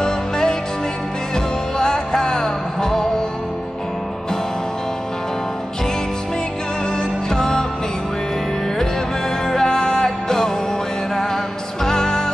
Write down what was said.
Makes me feel like I'm home. Keeps me good company wherever I go, and I'm smiling.